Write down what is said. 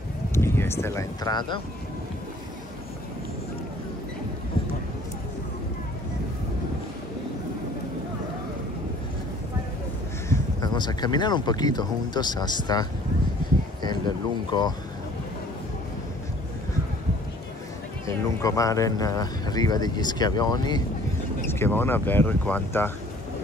Y esta es la entrada. Vamos a caminar un poquito juntos hasta el lungomare en Riva degli Schiavoni, a ver cuánta